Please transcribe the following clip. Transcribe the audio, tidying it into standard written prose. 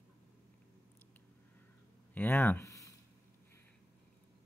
Yeah.